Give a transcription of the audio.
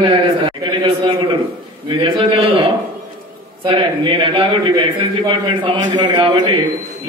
ఎక్కడి నుంచి వస్తుంది అనుకుంటారు, మీకు తెలుసో తెలియదో. సరే, నేను ఎలాగో ఎక్సైజ్ డిపార్ట్మెంట్ సంబంధించిన కాబట్టి.